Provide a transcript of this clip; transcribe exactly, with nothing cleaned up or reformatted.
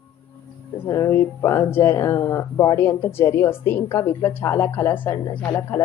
Body అంతా జరీ వస్తుంది. ఇంకా వీటిలో చాలా కలర్స్ అండ్ చాలా కలర్స్.